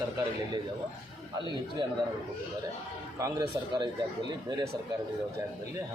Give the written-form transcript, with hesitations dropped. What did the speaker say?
ಸರ್ಕಾರಗಳು ಎಲ್ಲಿದ್ದಾವೋ ಅಲ್ಲಿಗೆ ಹೆಚ್ಚಿಗೆ ಅನುದಾನಗಳು ಕೊಟ್ಟಿದ್ದಾರೆ. ಕಾಂಗ್ರೆಸ್ ಸರ್ಕಾರ ಇದ್ದ ಜಾಗದಲ್ಲಿ, ಬೇರೆ ಸರ್ಕಾರಗಳಿರೋ ಜಾಗದಲ್ಲಿ.